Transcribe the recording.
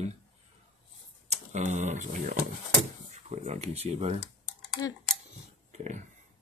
So here, I'll put it down. Can you see it better? Okay.